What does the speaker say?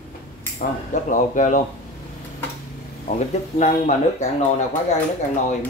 Rất là ok luôn. Còn cái chức năng mà nước cạn nồi nào, khóa ga nước cạn nồi.